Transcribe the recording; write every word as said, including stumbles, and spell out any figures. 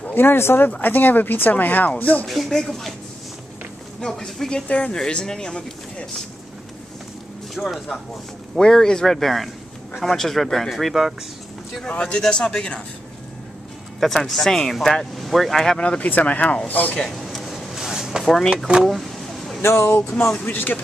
You know, I just thought of, I think I have a pizza at my house. No, Pete Bagel Bites. No, because if we get there and there isn't any, I'm gonna be pissed. The Giorno's not horrible. Where is Red Baron? Right How much is Red Baron? Red Baron. Three bucks? Oh, dude, that's not big enough. That's what I'm saying. That where I have another pizza at my house. Okay. Four meat cool? No, come on, can we just get